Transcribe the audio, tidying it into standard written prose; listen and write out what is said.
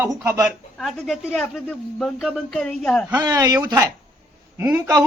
હું ખબર. આ તો જતી રહે, આપણે બે બંકા બંકા રહી જા. હા, એવું થાય. હું કહું.